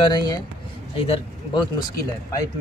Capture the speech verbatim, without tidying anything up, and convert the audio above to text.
नहीं है, इधर बहुत मुश्किल है पाइप।